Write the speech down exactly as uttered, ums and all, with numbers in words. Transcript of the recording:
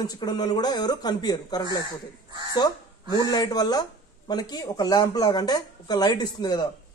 నుంచి ఇక్కడ ఉన్న వాళ్ళు కూడా ఎవరు కనిపించరు కరెంట్ లేకపోతే. So moon light వల్ల మనకి ఒక ల్యాంప్ లాగా, అంటే ఒక లైట్ ఇస్తుంది కదా.